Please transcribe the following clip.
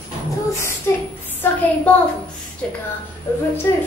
So I stuck a Marvel sticker over its over.